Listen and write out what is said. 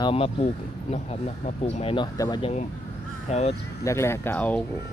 เอามาปลูกเนาะครับเนาะมาปลูกใหม่เนาะแต่ว่ายังแถวแรกๆก็เอา